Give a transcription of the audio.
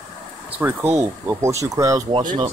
It's pretty cool. Little horseshoe crabs washing up.